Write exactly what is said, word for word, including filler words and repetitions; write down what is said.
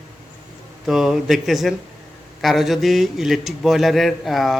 তো দেখতেছেন, কারো যদি ইলেকট্রিক বয়লারের।